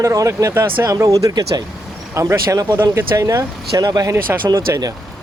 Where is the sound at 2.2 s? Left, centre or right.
Right.